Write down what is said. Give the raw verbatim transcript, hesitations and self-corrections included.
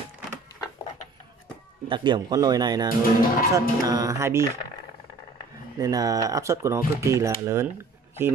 Đặc điểm con nồi này là nồi áp suất là hai bi, nên là áp suất của nó cực kỳ là lớn. Khi